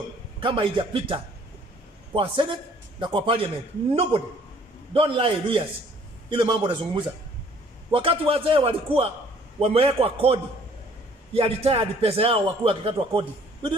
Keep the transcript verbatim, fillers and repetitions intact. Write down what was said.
Kama haijapita kwa Senate na kwa Parliament. Nobody. Don't lie, Luhyas. Ile mambo nazungumza. Wakati wazee walikuwa wamewekwa kodi ya retired, pesa yao wakuwa wakikatwa kodi. We